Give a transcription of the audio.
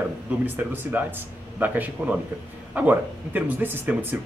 Do Ministério das Cidades, da Caixa Econômica. Agora, em termos de sistema de